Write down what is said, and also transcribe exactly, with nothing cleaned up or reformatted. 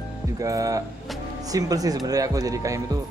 Juga simple sih sebenarnya aku jadi Kahim itu.